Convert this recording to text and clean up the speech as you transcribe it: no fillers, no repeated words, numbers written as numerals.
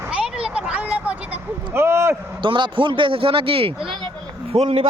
তোমরা ফুল এসেছো নাকি? ফুল নিবা।